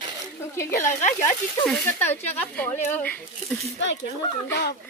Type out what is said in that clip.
Khiav kiag lawv qab xyov tsis tug ko taw tsis qab pom li. Koj khiav ntog.